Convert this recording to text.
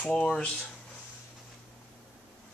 Floors.